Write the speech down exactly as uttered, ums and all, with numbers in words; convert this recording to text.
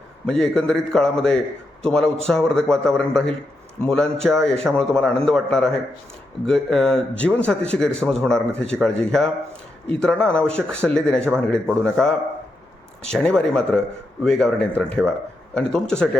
म्हणजे एकंदरीत काळामध्ये तुम्हाला उत्साहवर्धक वातावरण राहील. मुलांच्या यशामुळे तुम्हाला आनंद वाटणार आहे. ग जीवनसाथीची गैरसमज होणार नाही त्याची काळजी घ्या. इतरांना अनावश्यक सल्ले देण्याच्या भानगडीत पडू नका. शनिवारी मात्र वेगावर नियंत्रण ठेवा आणि तुमच्यासाठी.